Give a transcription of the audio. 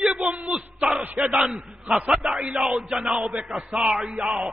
मुस्तरशिदन क़सद इला जनाबिका साइया।